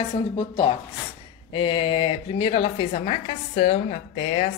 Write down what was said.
De botox. Primeiro ela fez a marcação na testa.